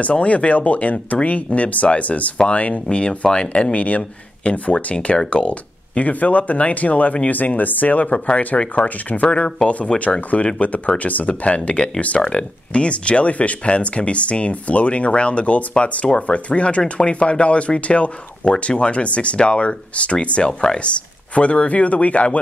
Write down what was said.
It's only available in three nib sizes, fine, medium fine, and medium, in 14 karat gold. You can fill up the 1911 using the Sailor proprietary cartridge converter, both of which are included with the purchase of the pen to get you started. These jellyfish pens can be seen floating around the Goldspot store for $325 retail or $260 street sale price. For the review of the week, I went